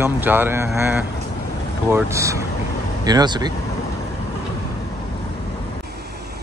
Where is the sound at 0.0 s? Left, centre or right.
Centre.